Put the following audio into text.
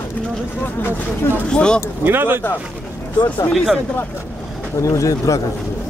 Что? Не надо. Они уже драка.